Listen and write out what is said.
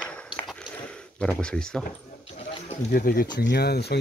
뭐라고 써 있어? 이게 되게 중요한 성.